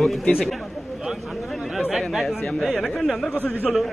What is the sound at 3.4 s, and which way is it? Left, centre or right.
Speech, left.